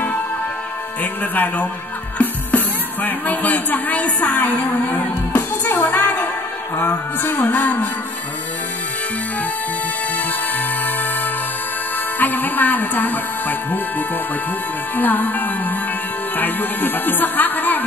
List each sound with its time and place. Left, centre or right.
1.2 s speech: left
12.2 s speech: left